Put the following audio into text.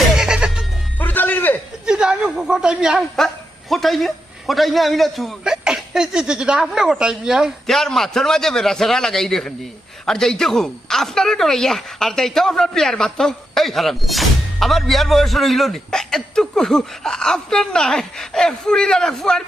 ফুরুত আলীর বে? জি না, আমি কটাই মিয়া। হ্যাঁ? কটাই মিয়া? কটাই মিয়া আমি না তুই? জি, জি, জি, না, আপনে কটাই মিয়া। তে আর মাতর মাঝে বেড়াছেড়া লাগাই রেখে। আর যাইতে কই? আপনারে ডরাইয়া, আর যাইতাম আপনার বিয়ার মাতো। এই হারাম, আমার বিয়ার বয়স রইল নি? টুকু, আপনার নাই, এক ফুরির আর এক ফুয়ার।